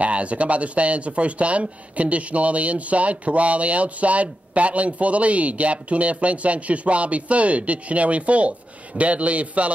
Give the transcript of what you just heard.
As they come by the stands the first time, Conditional on the inside, Currah on the outside, battling for the lead. Gap 2.5 lengths, Anxious Robbie third, Dictionary fourth, Deadly Fellow.